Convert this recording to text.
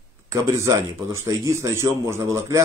к обрезанию, потому что единственное, о чем можно было клясться,